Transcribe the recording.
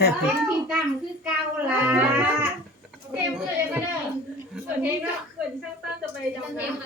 เป็นพี่ตั้มคือเก่าล่ะ เต็มเลยก็เด้อ เหมือนช่างตั้มจะไปดำน้ำ